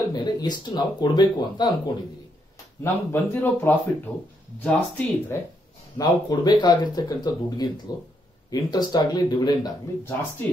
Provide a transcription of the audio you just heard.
ಮೇಲೆ ಎಷ್ಟು ನಾವು ಕೊಡಬೇಕು ಅಂತ ಅನ್ಕೊಂಡಿದೀವಿ. ನಮ್ಗೆ ಬಂದಿರೋ ಪ್ರಾಫಿಟ್ ಜಾಸ್ತಿ ಇದ್ರೆ ನಾವು ಕೊಡಬೇಕಾಗಿರ್ತಕ್ಕಂಥ ದುಡ್ಡಿಗಿಂತಲೂ ಇಂಟ್ರೆಸ್ಟ್ ಆಗಲಿ ಡಿವಿಡೆಂಡ್ ಆಗಲಿ ಜಾಸ್ತಿ.